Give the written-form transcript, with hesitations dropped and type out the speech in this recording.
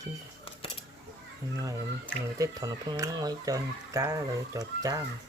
Nws tej thaum nws pheej muaj ib co kab los cov cab.